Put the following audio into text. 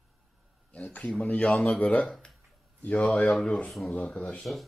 Yani kıymanın yağına göre yağı ayarlıyorsunuz arkadaşlar.